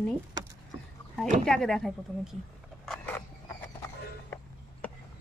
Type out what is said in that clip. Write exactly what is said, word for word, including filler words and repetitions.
নেই। হ্যাঁ, এইটা আগে দেখাই প্রথমে কি।